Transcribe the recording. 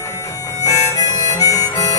(no speech)